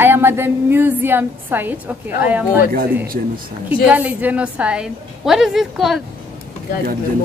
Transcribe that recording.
I am at the museum site. Okay, I am at Kigali Genocide. Kigali Genocide. What is it called? Kigali.